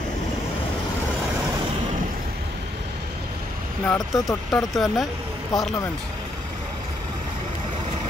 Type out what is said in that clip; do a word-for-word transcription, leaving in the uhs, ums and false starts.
പിന്നെ അടുത്ത് തൊട്ടടുത്ത് തന്നെ പാർലമെൻറ്റ്.